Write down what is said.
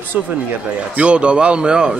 Souvenir dat je hebt. Ja, dat wel, maar ja,